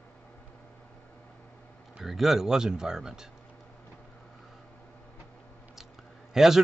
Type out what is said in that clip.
Very good. It was environment. Hazard.